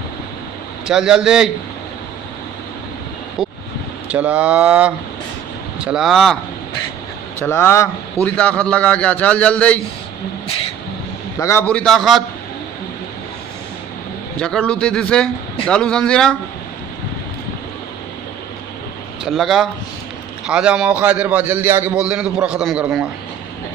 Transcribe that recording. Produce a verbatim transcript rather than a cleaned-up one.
चल जल्दी, चला चला चला, पूरी ताकत लगा क्या, चल जल्दी लगा पूरी ताकत, जकड़ लूते तिसे डालू संजीरा, चल लगा, आ जा, मौका है तेरे पास, जल्दी आके बोल देना तो पूरा ख़त्म कर दूंगा।